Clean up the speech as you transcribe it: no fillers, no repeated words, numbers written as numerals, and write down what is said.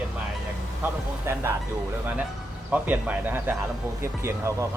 ลี่ยนใหม่อยากชอบลำโพง standard อยู่อะไรประมาณเนี้ยเพราะเปลี่ยนใหม่นะฮะแต่หาลำโพงเทียบเคียงเขาก็